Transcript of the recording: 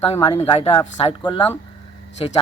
আমি মারিনি, গাড়িটা সাইড করলাম, সেই।